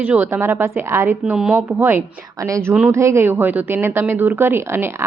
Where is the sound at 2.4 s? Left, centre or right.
Right.